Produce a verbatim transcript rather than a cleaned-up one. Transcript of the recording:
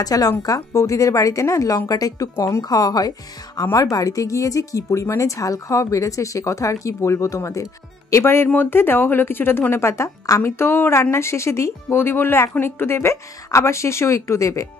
কাঁচা লঙ্কা। বৌদিদের বাড়িতে না লঙ্কাটা একটু কম খাওয়া হয়, আমার বাড়িতে গিয়ে যে কি পরিমাণে ঝাল খাওয়া বেড়েছে সে কথা আর কি বলবো তোমাদের। এবার এর মধ্যে দেওয়া হলো কিছুটা ধনেপাতা। আমি তো রান্নার শেষে দিই, বৌদি বললো এখন একটু দেবে, আবার শেষেও একটু দেবে।